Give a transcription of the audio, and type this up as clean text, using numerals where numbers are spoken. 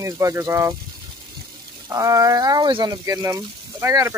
These buggers off. I always end up getting them, but I gotta.